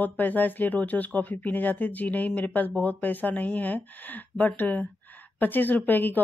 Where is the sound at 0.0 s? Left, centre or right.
Left.